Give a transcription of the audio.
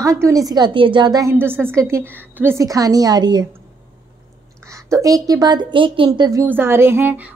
क्यों नहीं सिखाती है? ज़्यादा हिंदू संस्कृति तुम्हें सिखानी आ रही है। तो एक के बाद एक इंटरव्यूज़ आ रहे हैं।